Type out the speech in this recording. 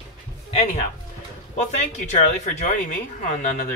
Anyhow, well, thank you, Charlie, for joining me on another